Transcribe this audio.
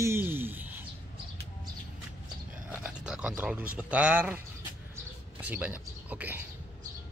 Ya, kita kontrol dulu sebentar. Masih banyak. Oke.